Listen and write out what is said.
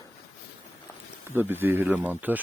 Bu da bir zehirli mantar.